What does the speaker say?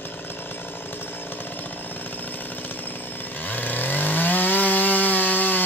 (no speech)